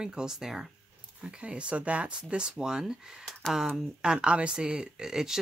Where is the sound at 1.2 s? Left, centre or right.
Right.